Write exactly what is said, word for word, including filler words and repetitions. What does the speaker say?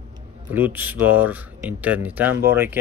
Bluetooth bor, internet ham bor ekan.